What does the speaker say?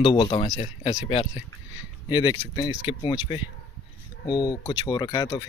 बोलता हूँ ऐसे ऐसे प्यार से। ये देख सकते हैं इसके पूंछ पे वो कुछ हो रखा है, तो फिर।